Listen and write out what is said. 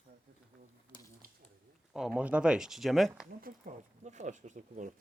O, można wejść. Idziemy? No to chodź. No chodź, to Kuba.